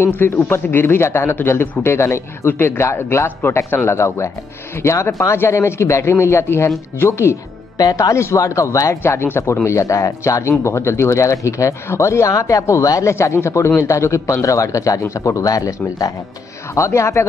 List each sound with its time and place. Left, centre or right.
0.0 s a man's voice: left
9.0 s a man's voice: left
16.7 s a man's voice: left